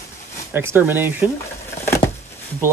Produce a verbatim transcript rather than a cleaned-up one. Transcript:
Extermination.